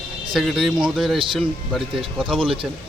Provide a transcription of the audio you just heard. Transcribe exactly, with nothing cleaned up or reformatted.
Secretary মহোদয়রা এসেছেন, বাড়িতে কথা বলেছেন।